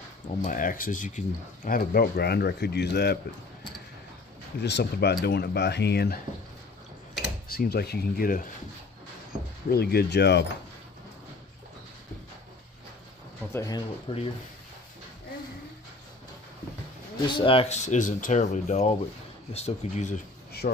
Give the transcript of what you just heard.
On my axes, I have a belt grinder, I could use that, but there's just something about doing it by hand. Seems like you can get a really good job. Want that handle look prettier? This axe isn't terribly dull, but it still could use a sharp.